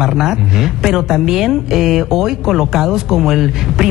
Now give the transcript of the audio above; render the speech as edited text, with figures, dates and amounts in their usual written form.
Semarnat, pero también hoy colocados como el